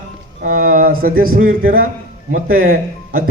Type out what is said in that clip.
ಸದಸ್ಯರು ಇರ್ತೀರ, ಮತ್ತೆ.